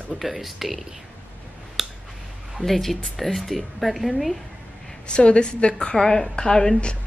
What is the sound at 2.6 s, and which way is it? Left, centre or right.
Speech, centre.